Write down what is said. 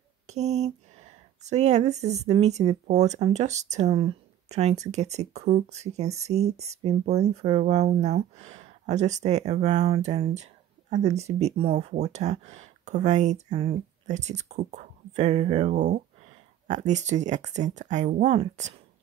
Okay, so yeah, this is the meat in the pot. I'm just trying to get it cooked. You can see it's been boiling for a while now. I'll just stir it around and add a little bit more of water, cover it and let it cook very, very well, at least to the extent I want.